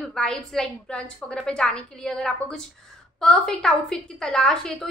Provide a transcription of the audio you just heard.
Vibes like brunch वगैरह पे जाने के लिए अगर आपको कुछ परफेक्ट आउटफिट की तलाश है तो।